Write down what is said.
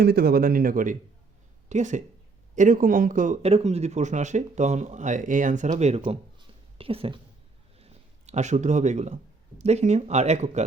পরিমিত ব্যবধান নির্ণয় করি, ঠিক আছে? এরকম অঙ্ক, এরকম যদি প্রশ্ন আসে তখন এই অ্যান্সার হবে এরকম, ঠিক আছে? আর সূত্র হবে এগুলো দেখে নিও। আর একক কাজ।